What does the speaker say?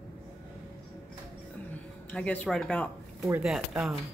I guess right about where that